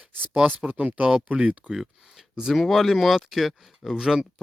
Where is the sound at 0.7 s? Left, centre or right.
Right.